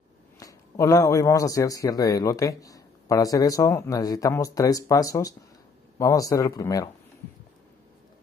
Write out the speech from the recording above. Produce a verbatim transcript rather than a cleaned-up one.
Hola, hoy vamos a hacer cierre de lote. Para hacer eso necesitamos tres pasos. Vamos a hacer el primero.